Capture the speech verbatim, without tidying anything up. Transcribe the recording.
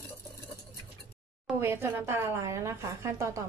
เวฟจนน้ำตาลละลายแล้วนะคะ ขั้นตอนต่อ